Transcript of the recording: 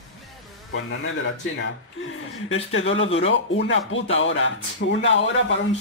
Pues no es de la China. Este duelo duró una puta hora. Una hora para un